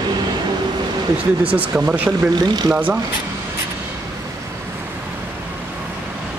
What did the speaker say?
Actually, this is commercial building plaza.